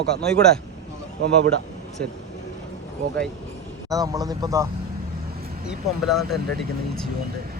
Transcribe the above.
നോക്കാം, നോക്കിക്കൂടെ? പമ്പാ വിടാം. ശരി, ഓക്കെ. നമ്മളിന്നിപ്പോൾ എന്താ ഈ പമ്പിലാണ് ടെന്റ് അടിക്കുന്നത്, ഈ ജിയോന്റെ.